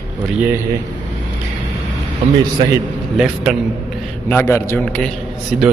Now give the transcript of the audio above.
और ये है अमीर शहीद लेफ्टिनेंट नागार्जुन के सीधो।